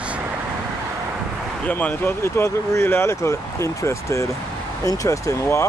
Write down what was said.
Yeah, man, it was really a little interesting walk.